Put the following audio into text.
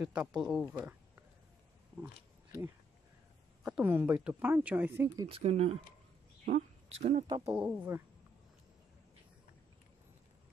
To topple over. Oh, see? Katumumba ito, Pancho. I think it's gonna, huh? It's gonna topple over.